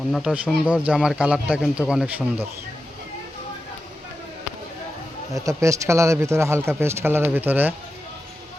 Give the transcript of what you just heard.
ওড়নাটা সুন্দর, জামার কালারটা কিন্তু অনেক সুন্দর। এটা পেস্ট কালারের ভিতরে, হালকা পেস্ট কালারের ভিতরে।